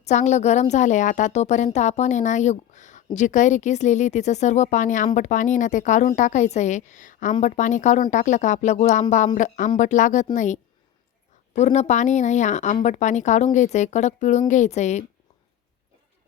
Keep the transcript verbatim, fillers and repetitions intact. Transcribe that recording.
चांगलं गरम झालं आहे आता, तोपर्यंत आपण आहे ना हे जी कैरी किसलेली तिचं सर्व पाणी, आंबट पाणी आहे ना ते काढून टाकायचं आहे. आंबट पाणी काढून टाकलं का आपलं गुळ आंबा आंबट आंबट लागत नाही. पूर्ण पाणी ना हे आंबट पाणी काढून घ्यायचं आहे, कडक पिळून घ्यायचं आहे.